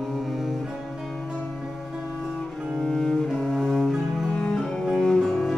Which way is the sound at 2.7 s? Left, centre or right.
Centre.